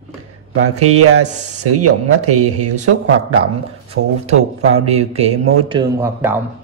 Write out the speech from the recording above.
Và khi sử dụng thì hiệu suất hoạt động phụ thuộc vào điều kiện môi trường hoạt động.